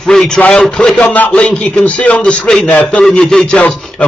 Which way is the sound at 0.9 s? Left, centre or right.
Left.